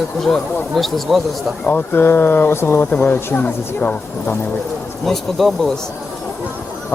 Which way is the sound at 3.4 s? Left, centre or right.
Left.